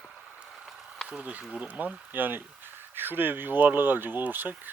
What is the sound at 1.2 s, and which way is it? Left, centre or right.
Speech, right.